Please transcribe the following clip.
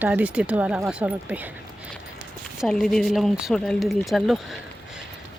आधीच तिथं मला बसावं लागते. चालली दीदीला मग सोडायला, दीदीला चाललो.